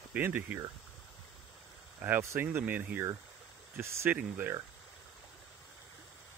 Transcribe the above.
Into here. I have seen them in here just sitting there.